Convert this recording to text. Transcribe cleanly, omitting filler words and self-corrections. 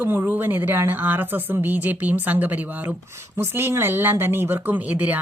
മുഴുവൻ എതിരാണ് RSSും BJPയും സംഘപരിവാറും. മുസ്ലിങ്ങളെല്ലാം തന്നെ ഇവർക്കും എതിരാണ്.